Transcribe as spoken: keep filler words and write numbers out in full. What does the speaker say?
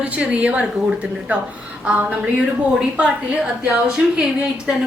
ഒരു ചെറിയ വർക്ക് കൊടുത്തിട്ടുണ്ട് കേട്ടോ. നമ്മൾ ഈ ഒരു ബോഡി പാർട്ടിൽ അത്യാവശ്യം ഹെവി ആയിട്ട് തന്നെ.